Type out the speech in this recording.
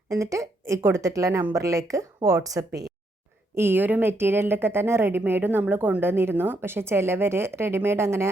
എന്നിട്ട് ഈ കൊടുത്തിട്ടുള്ള നമ്പറിലേക്ക് വാട്സപ്പ് ചെയ്യും. ഈ ഒരു മെറ്റീരിയലിലൊക്കെ തന്നെ റെഡിമെയ്ഡും നമ്മൾ കൊണ്ടുവന്നിരുന്നു. പക്ഷേ ചിലവർ റെഡിമെയ്ഡ് അങ്ങനെ